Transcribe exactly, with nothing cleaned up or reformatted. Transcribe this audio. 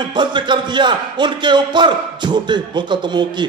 बंद कर दिया, उनके ऊपर झूठे मुकदमों की।